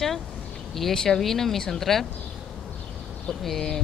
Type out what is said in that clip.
Y ella vino y me hizo entrar.